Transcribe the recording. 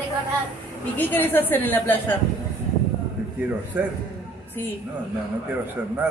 ¿Y qué querés hacer en la playa? ¿Qué quiero hacer? Sí. No, no, no quiero hacer nada.